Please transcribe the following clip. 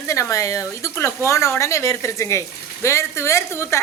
வந்து நம்ம இதுக்குள்ளே போன உடனே வேர்த்துருச்சுங்க. வேர்த்து வேர்த்து ஊற்ற.